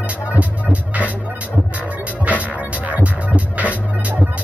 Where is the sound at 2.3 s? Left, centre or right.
Right.